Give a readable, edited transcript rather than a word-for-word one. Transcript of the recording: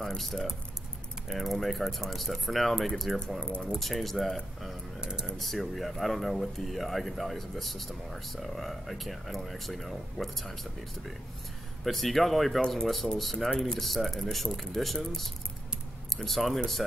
Time step, and we'll make our time step. For now, make it 0.1. We'll change that and see what we have. I don't know what the eigenvalues of this system are, so I don't actually know what the time step needs to be. But so you got all your bells and whistles, so now you need to set initial conditions. And so I'm going to set